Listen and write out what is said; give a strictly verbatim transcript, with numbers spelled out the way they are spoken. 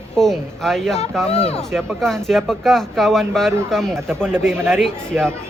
Pung ayah kamu? Siapakah siapakah kawan baru kamu? Ataupun lebih menarik, siapa